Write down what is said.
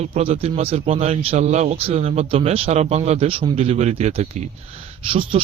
প্রজাতির মাছের পোনা ইনশাল্লাহ অক্সিজেনের মাধ্যমে সারা বাংলাদেশ হোম ডেলিভারি দিয়ে থাকি। সুস্থ।